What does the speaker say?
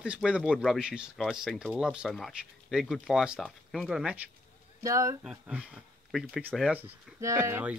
This weatherboard rubbish you guys seem to love so much. They're good fire stuff. Anyone got a match? No. We can fix the houses. No.